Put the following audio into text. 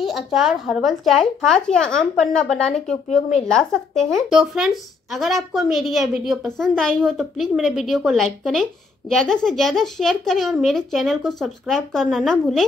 अचार, हर्बल चाय, छाछ या आम पन्ना बनाने के उपयोग में ला सकते हैं। तो फ्रेंड्स, अगर आपको मेरी यह वीडियो पसंद आई हो तो प्लीज़ मेरे वीडियो को लाइक करें, ज़्यादा से ज़्यादा शेयर करें और मेरे चैनल को सब्सक्राइब करना ना भूलें।